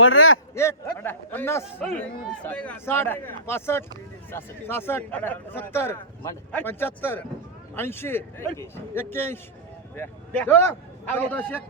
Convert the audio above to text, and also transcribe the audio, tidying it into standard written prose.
1, 50, 60, 65, 66, 70, 75, 80, 81, 1400.